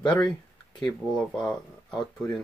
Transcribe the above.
Battery capable of outputting